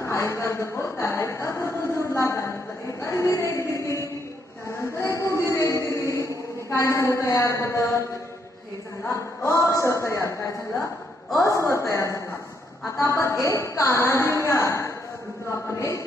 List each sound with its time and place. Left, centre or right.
0.0 s speech: left
4.7 s chant: left
9.0 s speech: left